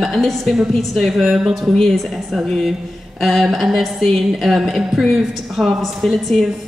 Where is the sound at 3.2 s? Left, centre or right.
Centre.